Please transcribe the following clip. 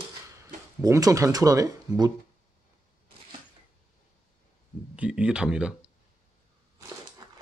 뭐 엄청 단촐하네? 뭐 이게 답니다.